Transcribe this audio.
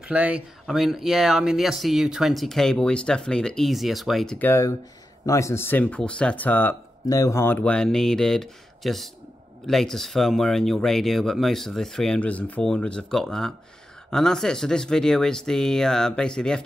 Play. I mean, yeah, I mean, the SCU20 cable is definitely the easiest way to go. Nice and simple setup, no hardware needed, just latest firmware in your radio, but most of the 300s and 400s have got that. And that's it. So this video is the basically the